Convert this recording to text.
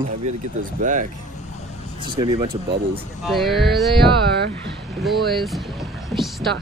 We got to get those back. It's just going to be a bunch of bubbles. There they are. The boys are stuck.